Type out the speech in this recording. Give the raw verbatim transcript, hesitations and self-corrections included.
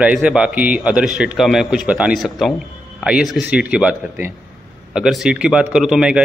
Price है, बाकी other state का मैं कुछ बता नहीं सकता हूँ। आइए इसकी सीट की बात करते हैं। अगर सीट की बात करूँ तो मैं।